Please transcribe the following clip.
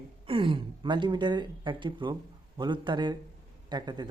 মাল্টিমিটারের একটি প্রোব হলুদ তারের একটাতে।